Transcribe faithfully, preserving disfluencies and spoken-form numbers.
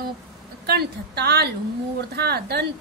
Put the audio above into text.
कंठ, तालु, मूर्धा, दंत।